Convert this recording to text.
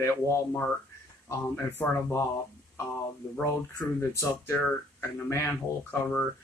At Walmart, in front of the road crew that's up there and the manhole cover.